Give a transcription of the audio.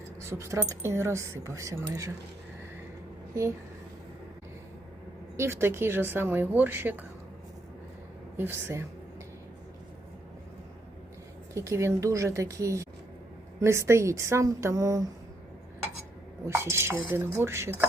Субстрат і не розсипався майже. І в такий же самий горщик, і все. Тільки він дуже такий не стоїть сам, тому ось іще один горщик.